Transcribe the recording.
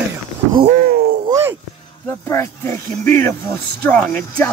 Ooh-wee! The breathtaking, beautiful, strong, intelligent.